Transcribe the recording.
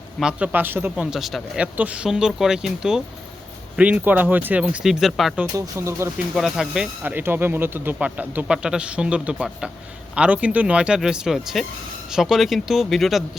মাত্র 550 টাকা। এত সুন্দর করে কিন্তু প্রিন্ট করা হয়েছে এবং স্লিভসের পার্টও তো সুন্দর করে প্রিন্ট করা থাকবে। আর এটা হবে মূলত দোপাট্টা, দোপাট্টাটা সুন্দর দোপাট্টা। আরও কিন্তু 9টা ড্রেস রয়েছে। সকলে কিন্তু ভিডিওটা।